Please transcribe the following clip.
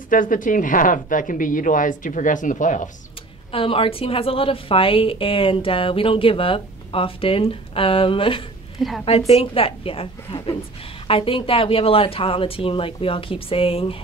Does the team have that can be utilized to progress in the playoffs? Our team has a lot of fight, and we don't give up often. It happens. I think that, yeah, it happens. I think that we have a lot of talent on the team, like we all keep saying.